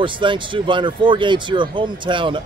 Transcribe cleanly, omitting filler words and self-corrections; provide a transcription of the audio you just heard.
Thanks to Viner Four Gates, your hometown